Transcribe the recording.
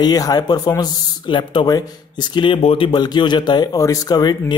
ये high performance laptop है, इसके लिए बहुत ही बल्कि हो जाता है और इसका वेट।